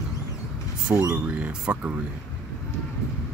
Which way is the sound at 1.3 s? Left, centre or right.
Centre.